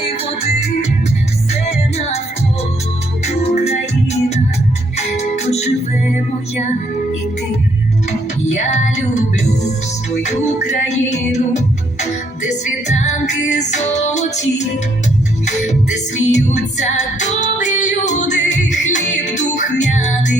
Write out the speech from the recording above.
Води, все навколо Україна, тут живемо я і ти. Я люблю свою країну, де світанки золоті, де сміються добрі люди, хліб духмяний.